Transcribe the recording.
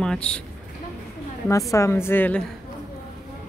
Much. На самом деле.